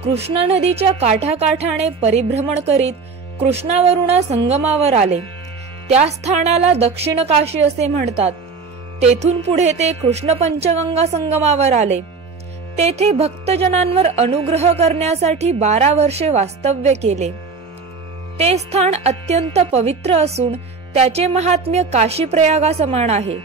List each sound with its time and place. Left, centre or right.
0.0 s a woman's voice: centre
2.8 s music: centre
3.5 s a woman's voice: centre
18.4 s a woman's voice: centre